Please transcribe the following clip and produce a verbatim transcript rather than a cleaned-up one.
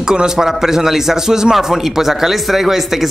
Iconos para personalizar su smartphone y pues acá les traigo este que